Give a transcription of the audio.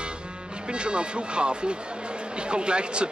Ich bin schon am Flughafen. Ich komme gleich zu